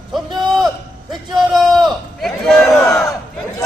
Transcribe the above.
전면 백지화라! 백지화라!